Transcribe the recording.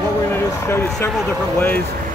What we're going to do is show you several different ways.